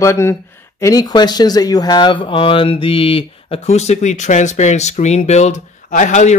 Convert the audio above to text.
Button. Any questions that you have on the acoustically transparent screen build, I highly